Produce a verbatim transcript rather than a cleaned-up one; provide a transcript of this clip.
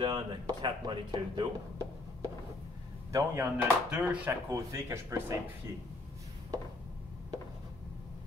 Donne quatre molécules d'eau. Donc, il y en a deux chaque côté que je peux simplifier.